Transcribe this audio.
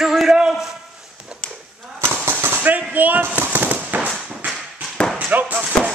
Dorito! Snake one! Nope, no snake.